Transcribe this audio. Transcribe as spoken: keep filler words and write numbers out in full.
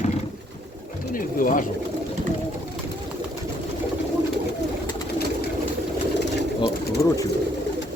To niech wyłażą. O, wrócił.